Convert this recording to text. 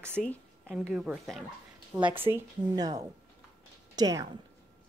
Lexi and Goober thing. Lexi, no. Down.